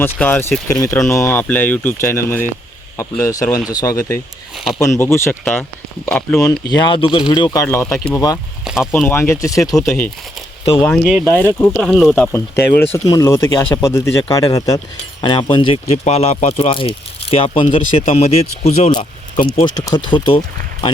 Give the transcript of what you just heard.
नमस्कार शेतकरी मित्रांनो, आपल्या यूट्यूब चॅनलमध्ये आपलं सर्वांचं स्वागत आहे. आपण बघू शकता, आपण ह्या अगोदर व्हिडिओ काढला होता की बाबा आपण वांग्याचे शेत होतं हे, तर वांगे डायरेक्ट रूटर आणलं होतं आपण. त्यावेळेसच म्हणलं होतं की अशा पद्धतीच्या काड्या राहतात आणि आपण जे जे पाला पाचोळा आहे ते आपण जर शेतामध्येच कुजवला, कंपोस्ट खत होतो. आणि